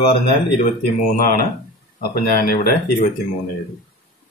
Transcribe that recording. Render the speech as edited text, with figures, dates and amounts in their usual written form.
പറഞ്ഞാൽ 23 ആണ്. അപ്പൊ ഞാനിവിടെ 23 എഴുതി.